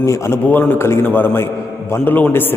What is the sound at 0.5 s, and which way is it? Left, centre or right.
A man's voice, left.